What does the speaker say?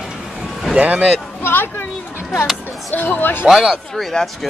Damn it. Well, I couldn't even get past it, so why should I got 3, that's good.